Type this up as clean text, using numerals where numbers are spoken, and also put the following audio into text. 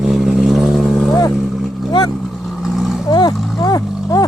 Oh, what? Oh.